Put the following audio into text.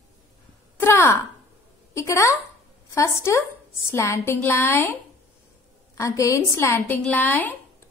త్రా. ఇక్కడ first slanting line, again slanting line.